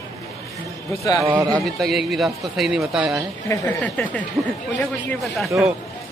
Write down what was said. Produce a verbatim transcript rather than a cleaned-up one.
गुस्सा। और अभी तक एक भी रास्ता सही नहीं बताया है। उन्हें कुछ नहीं पता। तो।